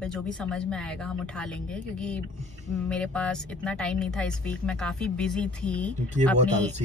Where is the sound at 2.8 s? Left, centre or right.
Centre.